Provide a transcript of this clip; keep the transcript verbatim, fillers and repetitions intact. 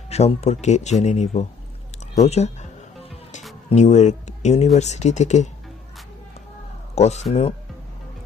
সম্পর্কে জেনে নিব। রোজা new York university থেকে কসমো।